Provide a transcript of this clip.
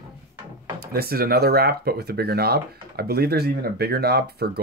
This is another wrap, but with a bigger knob. I believe there's even a bigger knob for